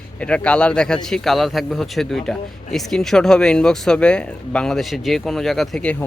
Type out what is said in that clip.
এটার কালার দেখাচ্ছি, কালার থাকবে হচ্ছে দুইটা। স্ক্রিনশট হবে, ইনবক্স হবে, বাংলাদেশের যে কোনো জায়গা থেকে।